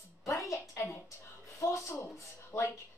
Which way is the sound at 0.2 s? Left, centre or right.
Left.